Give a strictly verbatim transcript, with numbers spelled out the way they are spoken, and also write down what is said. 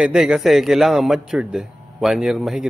Hindi, kasi kailangan matured eh. One year mahigit.